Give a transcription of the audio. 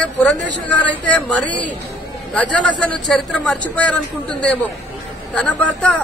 పురంధేశ్వరి గారైతే మరీ ప్రజలు అసలు చరిత్ర మర్చిపోయారనుకుంటుందేమో. తన భర్త